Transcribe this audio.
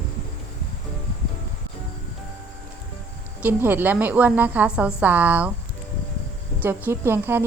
กินเห็ดและไม่อ้วนนะคะสาวๆ จบคลิปเพียงแค่นี้